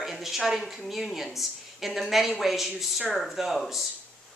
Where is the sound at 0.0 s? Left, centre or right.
Centre.